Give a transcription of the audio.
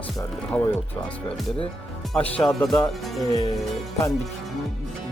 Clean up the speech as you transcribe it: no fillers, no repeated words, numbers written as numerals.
Transferleri, havayolu transferleri. Aşağıda da Pendik.